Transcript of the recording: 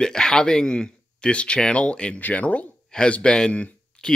Having this channel in general has been key.